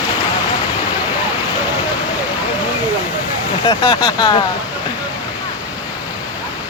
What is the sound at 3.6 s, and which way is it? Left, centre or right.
Speech, centre.